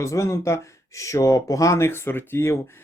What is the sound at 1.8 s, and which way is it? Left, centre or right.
Speech, left.